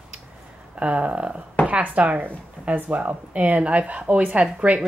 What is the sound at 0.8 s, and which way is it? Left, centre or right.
Speech, right.